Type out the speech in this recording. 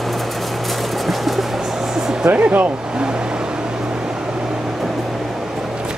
Damn.